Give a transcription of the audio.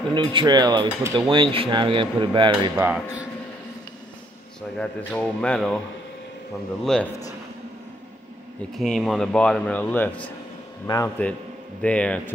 The new trailer, we put the winch, now we're gonna put a battery box. So I got this old metal from the lift. It came on the bottom of the lift, mounted there.